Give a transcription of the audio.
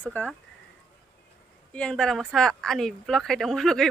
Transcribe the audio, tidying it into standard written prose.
Suka. Yang dara masa ani vlog khai tongmo nugwi.